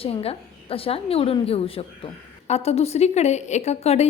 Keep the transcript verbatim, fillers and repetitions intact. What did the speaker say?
शेंगा तशा निवडून घेऊ शकतो. आता दुसरीकडे एका कढई.